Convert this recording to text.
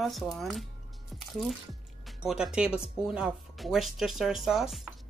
Sauce, 1, 2, about a tablespoon of Worcestershire sauce.